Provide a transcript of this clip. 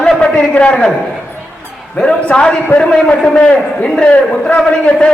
கொல்லப்பட்டிருக்கிறார்கள். வெறும் சாதி பெருமை மட்டுமே இன்று முத்துராமலிங்க.